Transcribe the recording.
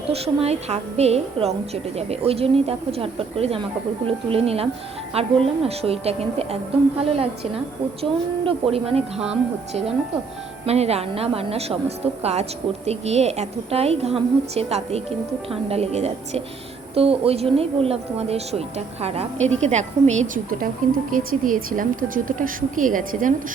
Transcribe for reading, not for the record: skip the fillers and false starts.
সময় থাকবে রং চটে যাবে। ওই জন্যই দেখো ঝটপট করে জামা কাপড়গুলো তুলে নিলাম। আর বললাম না শরীরটা কিন্তু একদম ভালো লাগছে না, প্রচণ্ড পরিমাণে ঘাম হচ্ছে জানো তো, মানে রান্না বান্না সমস্ত কাজ করতে গিয়ে এতটাই ঘাম হচ্ছে, তাতেই কিন্তু ঠান্ডা লেগে যাচ্ছে। তো ওই জন্যই বললাম তোমাদের শরীরটা খারাপ। এদিকে দেখো মেয়ের জুতোটাও কিন্তু কেচে দিয়েছিলাম, তো জুতোটা শুকিয়ে গেছে জানো তো।